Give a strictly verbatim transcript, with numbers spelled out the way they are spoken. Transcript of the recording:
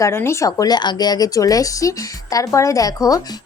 কারণে সকলে আগে আগে চলে এসেছি। তারপরে দেখো।